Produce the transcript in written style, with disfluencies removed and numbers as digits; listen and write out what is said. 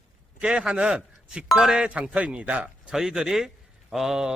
하는 직거래 장터입니다. 저희들이